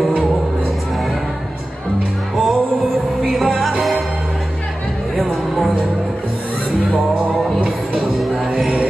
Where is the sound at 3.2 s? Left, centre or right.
Centre.